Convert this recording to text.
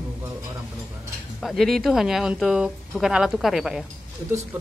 Orang penukaran. Pak, jadi itu hanya untuk bukan alat tukar ya Pak ya? Itu.